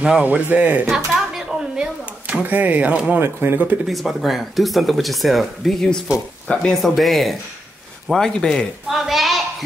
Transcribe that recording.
No, what is that? I found it on the mailbox. Okay, I don't want it, Queen. Go pick the beats about the ground. Do something with yourself. Be useful. Stop being so bad. Why are you bad? I'm bad.